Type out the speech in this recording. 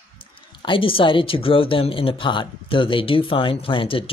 I decided to grow them in a pot, though they do fine planted